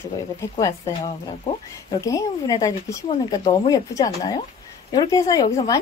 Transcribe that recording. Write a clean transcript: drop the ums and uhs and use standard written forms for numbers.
이거 데리고 왔어요. 그래갖고 이렇게 행운분에다 이렇게 심어놓으니까 너무 예쁘지 않나요? 이렇게 해서 여기서 많이.